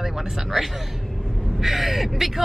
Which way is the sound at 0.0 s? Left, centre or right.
Centre.